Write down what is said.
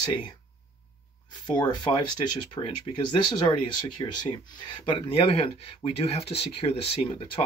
Say 4 or 5 stitches per inch, because this is already a secure seam. But on the other hand, we do have to secure the seam at the top.